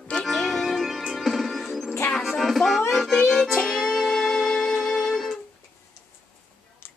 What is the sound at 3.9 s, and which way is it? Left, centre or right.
Music, centre.